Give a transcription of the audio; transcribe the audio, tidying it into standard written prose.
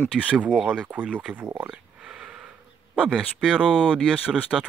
Se vuole quello che vuole. Vabbè, spero di essere stato.